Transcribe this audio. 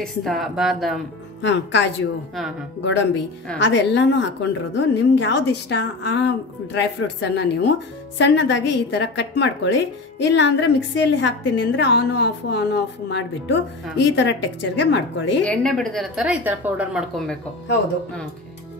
ಪಿಸ್ತಾ, ಬಾದಾಮ್, ಕಾಜು, ಗೋಡಂಬಿ ಅದೆಲ್ಲಾನು ಹಾಕೊಂಡಿರೋದು. ನಿಮ್ಗೆ ಯಾವ್ದು ಇಷ್ಟ ಆ ಡ್ರೈ ಫ್ರೂಟ್ಸನ್ನು ನೀವು ಸಣ್ಣದಾಗಿ ಈ ಥರ ಕಟ್ ಮಾಡ್ಕೊಳ್ಳಿ. ಇಲ್ಲ ಅಂದರೆ ಮಿಕ್ಸಿಯಲ್ಲಿ ಹಾಕ್ತೀನಿ ಅಂದರೆ ಆನ್ ಆಫ್ ಮಾಡಿಬಿಟ್ಟು ಈ ಥರ ಟೆಕ್ಸ್ಚರ್ಗೆ ಮಾಡ್ಕೊಳ್ಳಿ. ಎಣ್ಣೆ ಬಿಡದಿರೋ ಥರ ಈ ಥರ ಪೌಡರ್ ಮಾಡ್ಕೊಬೇಕು. ಹೌದು.